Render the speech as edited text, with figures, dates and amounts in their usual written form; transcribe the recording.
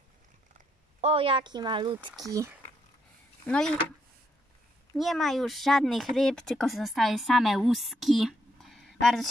O, jaki malutki. No i nie ma już żadnych ryb, tylko zostały same łuski. Bardzo